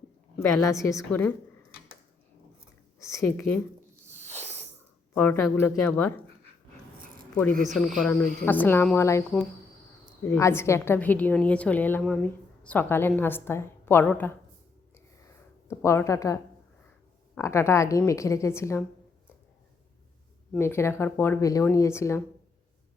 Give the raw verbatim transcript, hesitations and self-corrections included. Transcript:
বেলা শেষ করে সেঁকে পরোটাগুলোকে আবার পরিবেশন করানোর জন্য। আসসালামু আলাইকুম। আজকে একটা ভিডিও নিয়ে চলে এলাম আমি সকালের নাস্তায় পরোটা। তো পরোটাটা আটাটা আগেই মেখে রেখেছিলাম, মেখে রাখার পর বেলেও নিয়েছিলাম।